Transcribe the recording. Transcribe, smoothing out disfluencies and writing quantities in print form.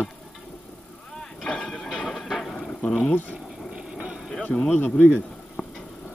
Парамус. Что, можно прыгать?